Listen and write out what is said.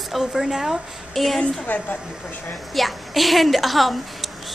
Over now, and the red button you push, right? Yeah, and.